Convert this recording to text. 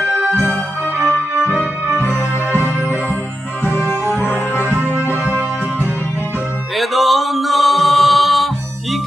江戸の。